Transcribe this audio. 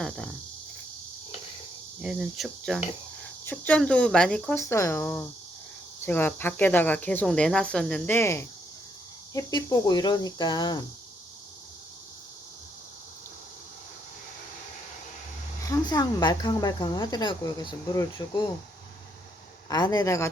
얘는 축전. 축전도 많이 컸어요. 제가 밖에다가 계속 내놨었는데 햇빛 보고 이러니까 항상 말캉말캉 하더라고요. 그래서 물을 주고 안에다가.